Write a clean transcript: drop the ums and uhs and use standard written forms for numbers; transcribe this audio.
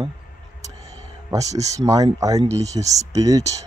Was ist mein eigentliches Bild?